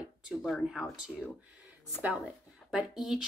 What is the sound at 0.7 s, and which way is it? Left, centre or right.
Speech, centre.